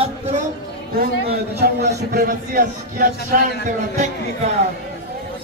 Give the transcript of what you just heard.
Con diciamo una supremazia schiacciante, una tecnica.